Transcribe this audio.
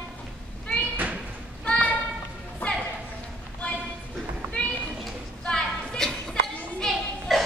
3, 5, 7. 1, 3, 5, 6, 7, 8.